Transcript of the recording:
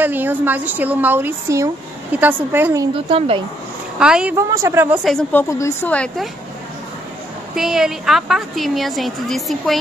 Modelinhos mais estilo Mauricinho, que tá super lindo também. Aí vou mostrar pra vocês um pouco do suéter. Tem ele a partir, minha gente, de